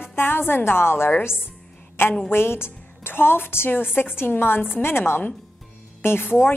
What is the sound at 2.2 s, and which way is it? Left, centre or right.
A woman's voice, left.